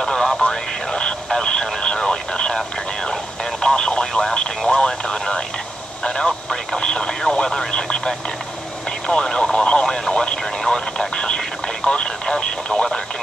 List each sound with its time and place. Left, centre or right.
0.0 s radio: centre
3.6 s radio: left
4.6 s a sound: centre
6.0 s vehicle: centre
7.4 s speech: centre
10.0 s a sound: left
10.6 s radio: centre